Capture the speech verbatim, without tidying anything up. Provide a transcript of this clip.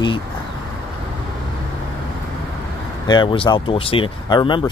Yeah, it was outdoor seating. I remember.